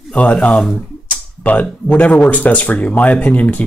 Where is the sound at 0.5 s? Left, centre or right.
Centre.